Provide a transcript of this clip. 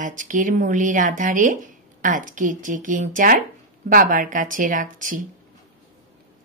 আজকের মুরলির আধারে আজকের চেকিং চার্ট বাবার কাছে রাখছি।